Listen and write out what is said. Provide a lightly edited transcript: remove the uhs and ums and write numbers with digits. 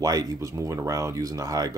White. He was moving around using the high